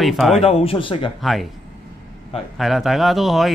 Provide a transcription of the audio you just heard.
改得好出色嘅。係。係啦，大家都可以。